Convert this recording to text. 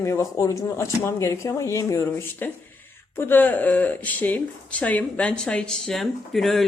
Bak orucumu açmam gerekiyor ama yemiyorum işte. Bu da şeyim, çayım. Ben çay içeceğim. Dün öyle.